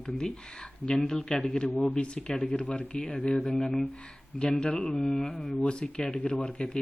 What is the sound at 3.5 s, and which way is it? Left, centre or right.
Speech, centre.